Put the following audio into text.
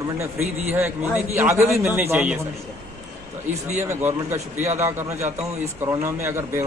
ने फ्री दी है एक महीने की, आगे भी मिलनी चाहिए सर। तो इसलिए मैं गवर्नमेंट का शुक्रिया अदा करना चाहता हूँ। इस कोरोना में अगर।